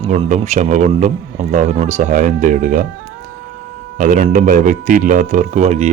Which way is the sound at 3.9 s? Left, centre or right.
Right.